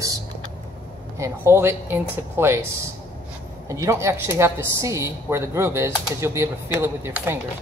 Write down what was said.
And hold it into place. And you don't actually have to see where the groove is because you'll be able to feel it with your fingers.